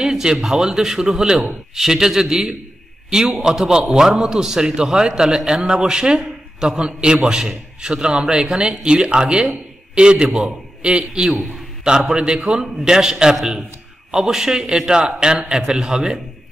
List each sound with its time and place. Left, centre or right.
0.0 s a man's voice: centre
11.2 s a man's voice: centre
11.8 s a man's voice: centre